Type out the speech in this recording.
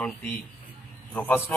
T. So first.